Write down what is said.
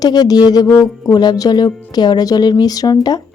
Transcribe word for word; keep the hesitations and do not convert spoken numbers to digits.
থেকে দিয়ে দেব গোলাপ জল ও কেওড়া জলের মিশ্রণটা।